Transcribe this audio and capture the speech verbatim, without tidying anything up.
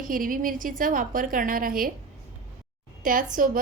हिरवी मिरचीचा वापर करणार आहे. त्याचसोबत.